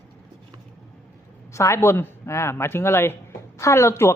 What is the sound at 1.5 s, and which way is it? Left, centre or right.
A woman's voice, left.